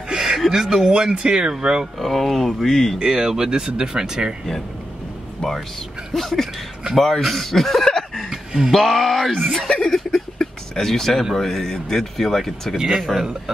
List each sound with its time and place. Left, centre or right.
0.1 s a sound: centre
0.5 s speech: centre
2.0 s speech: centre
3.0 s speech: centre
6.1 s speech: centre
8.3 s a sound: centre
8.7 s speech: centre
9.6 s speech: centre
12.7 s speech: centre